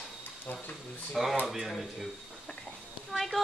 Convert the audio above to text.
I don't want to be on YouTube. Okay. Michael.